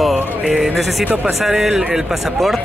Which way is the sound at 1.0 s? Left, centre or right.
Right.